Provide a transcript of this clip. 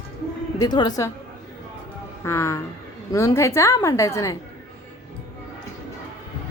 दे थोडंसं. हां, मिळून खायचं हा, भांडायचं नाही.